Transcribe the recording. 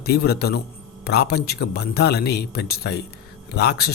తీవ్రతను, ప్రాపంచిక బంధాలని పెంచుతాయి. రాక్షస.